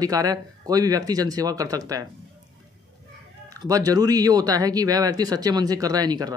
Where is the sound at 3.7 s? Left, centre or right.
Centre.